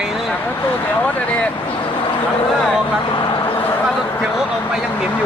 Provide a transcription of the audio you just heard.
หลังรถตู้เสียโอ๊ตอะดิ หลังออกหลัง ว่ารถเสียโอ๊ตออกไปยังเห็นอยู่